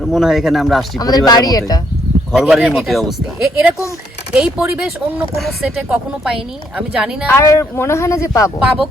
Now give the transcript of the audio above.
মনে হয় এখানে আমরা আসছি পরিবারের আমাদের বাড়ি মতোই। এটা। ঘর বাড়ির মতোই অবস্থা। এরকম এই পরিবেশ অন্য কোনো সেটে কখনো পাইনি, আমি জানি না আর মনে হয় না যে পাবো। পাবো।